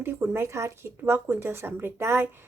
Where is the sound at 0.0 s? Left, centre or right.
Right.